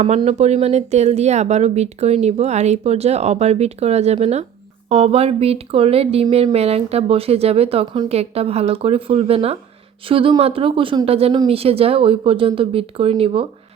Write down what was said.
সামান্য পরিমাণে তেল দিয়ে আবারও বিট করে নিব। আর এই পর্যায়ে ওভার বিট করা যাবে না। ওভার বিট করলে ডিমের মেরাংটা বসে যাবে, তখন কেকটা ভালো করে ফুলবে না। শুধুমাত্র কুসুমটা যেন মিশে যায় ওই পর্যন্ত বিট করে নিব।